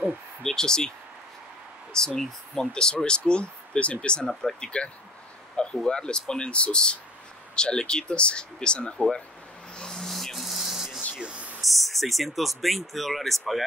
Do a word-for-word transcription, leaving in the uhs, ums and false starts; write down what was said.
Oh, de hecho sí, es un Montessori School. Entonces empiezan a practicar, a jugar, les ponen sus chalequitos, empiezan a jugar. Bien, bien chido. seiscientos veinte dólares pagar.